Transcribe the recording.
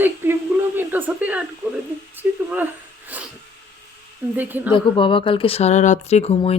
এই ক্লিপগুলো আমি এটার সাথে অ্যাড করে দিচ্ছি, তোমরা দেখে নাও। দেখো বাবা কালকে সারা রাত্রি ঘুমোয়।